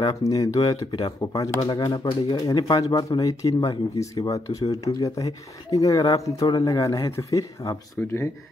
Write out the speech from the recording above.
आपने धोया तो फिर आपको 5 बार लगाना पड़ेगा, यानी 5 बार तो नहीं, 3 बार, क्योंकि इसके बाद तो सूरज डूब जाता है। लेकिन अगर आपने थोड़ा लगाना है तो फिर आप इसको जो है।